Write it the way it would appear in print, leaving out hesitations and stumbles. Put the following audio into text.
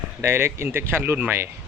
Direct Injection รุ่นใหม่